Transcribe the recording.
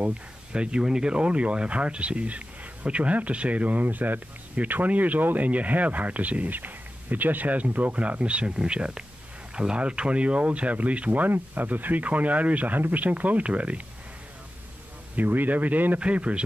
That you, when you get older, you'll have heart disease. What you have to say to them is that you're 20 years old and you have heart disease. It just hasn't broken out into symptoms yet. A lot of 20-year-olds have at least one of the three coronary arteries 100% closed already. You read every day in the papers.